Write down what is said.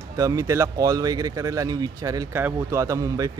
तर मी त्याला कॉल वगैरे करेल आणि विचारेल काय होतो आता मुंबई.